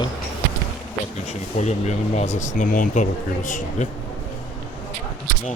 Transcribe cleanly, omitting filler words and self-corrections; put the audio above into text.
Bakın şimdi Kolombiya'nın mağazasında monta bakıyoruz şimdi. Mont.